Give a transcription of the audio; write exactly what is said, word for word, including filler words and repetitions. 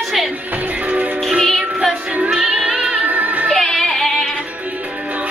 Pushing, keep pushing me, yeah.